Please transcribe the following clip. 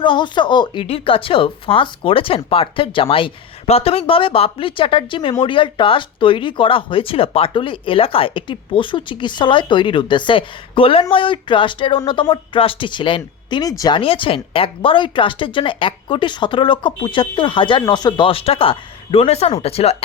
রহস্য ও ইডির কাছেও ফাঁস করেছেন পার্থের জামাই। প্রাথমিকভাবে বাপলি চ্যাটার্জি মেমোরিয়াল ট্রাস্ট তৈরি করা হয়েছিল পাটুলি এলাকায় একটি পশু চিকিৎসালয় তৈরির উদ্দেশ্যে। কল্যাণময় ওই ট্রাস্টের অন্যতম ট্রাস্টি ছিলেন। তিনি জানিয়েছেন, একবার ওই ট্রাস্টের জন্য 1,17,75,910 টাকা ডোনেশন উঠেছিল।